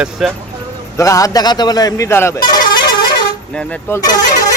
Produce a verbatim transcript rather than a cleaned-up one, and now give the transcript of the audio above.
এসছে, তোকে হাত দেখাতে হবে না, এমনি দাঁড়াবে। নে নে, তোল তোল তোল।